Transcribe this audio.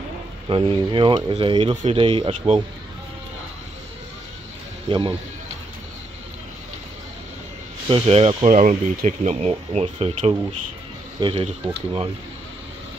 And you know, it's a lovely day as well. Yeah, man. Firstly, of course, I won't be taking up much for the tools. Basically, just walking around.